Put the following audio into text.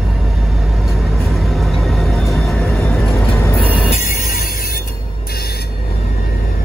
(no speech)